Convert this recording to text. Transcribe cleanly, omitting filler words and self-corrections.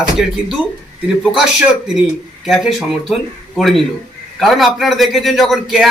আজকের কিন্তু তিনি প্রকাশ্য তিনি ক্যাকে সমর্থন করে নিল। কারণ আপনারা দেখেছেন যখন ক্যা